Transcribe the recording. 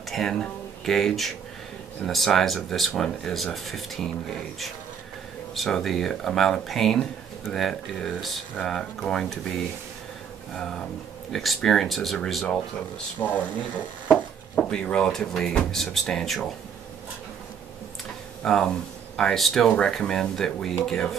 10 gauge, and the size of this one is a 15 gauge. So the amount of pain that is going to be experienced as a result of a smaller needle will be relatively substantial. I still recommend that we give